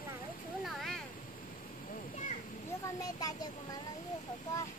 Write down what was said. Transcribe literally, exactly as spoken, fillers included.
Là chú nó à. Nếu con mẹ ta chơi của mà nó yêu khẩu coi.